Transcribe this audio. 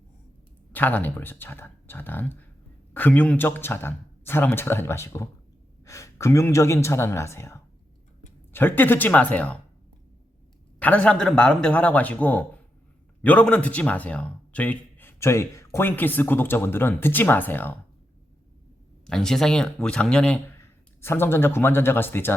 차단해버리세요. 차단. 차단. 금융적 차단. 사람을 차단하지 마시고 금융적인 차단을 하세요. 절대 듣지 마세요. 다른 사람들은 마음대로 하라고 하시고 여러분은 듣지 마세요. 저희 코인키스 구독자분들은 듣지 마세요. 아니 세상에 우리 작년에 삼성전자 9만전자 갔을 때 있잖아요.